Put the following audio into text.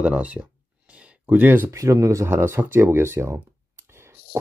받아놨어요. 그 중에서 필요 없는 것을 하나 삭제해 보겠어요.